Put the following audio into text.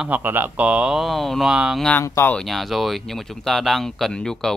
Hoặc là đã có loa ngang to ở nhà rồi nhưng mà chúng ta đang cần nhu cầu.